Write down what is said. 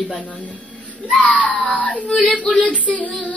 Bananes. Non, je voulais prendre l'accélérateur.